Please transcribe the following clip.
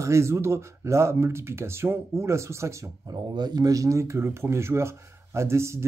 Résoudre la multiplication ou la soustraction. Alors on va imaginer que le premier joueur a décidé